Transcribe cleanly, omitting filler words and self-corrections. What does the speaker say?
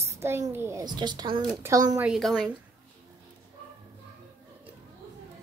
Thing is, just tell him where you're going.